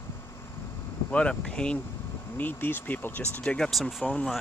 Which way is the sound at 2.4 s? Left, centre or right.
Left.